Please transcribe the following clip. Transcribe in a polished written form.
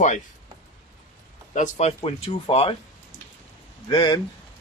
5. That's 5.25. Then